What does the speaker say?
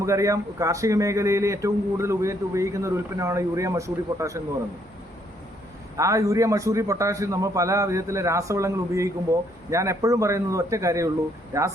നമുക്കറിയാം, കാർഷിക മേഖലയിൽ ഏറ്റവും കൂടുതൽ ഉപയോഗിക്കുന്ന ഒരു ഉൽപ്പന്നമാണ് യൂറിയ മഷൂറി പൊട്ടാഷ്യം എന്ന് പറയുന്നത്. ആ യൂറിയ മഷൂറി പൊട്ടാഷ്യം നമ്മൾ പല വിധത്തിലെ രാസവളങ്ങൾ ഉപയോഗിക്കുമ്പോൾ ഞാൻ എപ്പോഴും പറയുന്നത് ഒറ്റ കാര്യമേ ഉള്ളൂ.